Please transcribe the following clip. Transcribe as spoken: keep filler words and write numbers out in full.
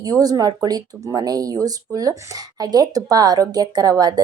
Use ಮಾಡ್ಕೊಳ್ಳಿ, ತುಂಬಾ useful. ಹಾಗೆ ತುಪ್ಪ ಆರೋಗ್ಯಕರವಾದ.